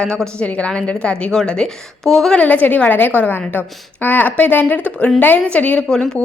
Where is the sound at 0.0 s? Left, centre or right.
Centre.